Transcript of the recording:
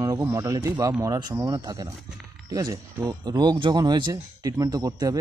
রকম মর্টালিটি বা মরার সম্ভাবনা থাকে না, ঠিক আছে। তো রোগ যখন হয়েছে ট্রিটমেন্ট তো করতে হবে।